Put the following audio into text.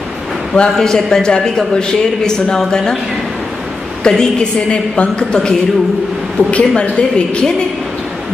वो आपने शायद पंजाबी का वो शेर भी सुना होगा ना, कदी किसी ने पंख पखेरू भुखे मरते वेखे ने।